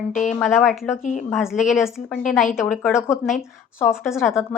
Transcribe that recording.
ते मला वाटलं की भाजले गेले असतील, पण ते नाही, तेवढे कडक होत नाहीत, सॉफ्टच राहतात.